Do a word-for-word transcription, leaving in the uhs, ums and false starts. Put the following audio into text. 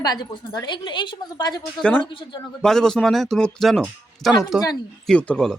বাজে প্রশ্ন ধরো এগুলো, এই সমস্ত বাজে প্রশ্ন কেন? ধরো কিসের জন্য গো? বাজে প্রশ্ন মানে তুমি উত্তর জানো? জানো উত্তর? আমি জানি। কি উত্তর বলো?